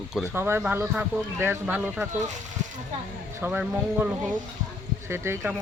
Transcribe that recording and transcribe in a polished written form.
করে। সবাই ভালো থাকুক, দেশ ভালো থাকুক, সবার মঙ্গল হোক, সেটাই কামনা।